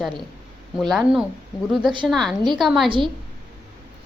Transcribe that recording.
मुलांनो, गुरुदक्षिणा आणली का माझी?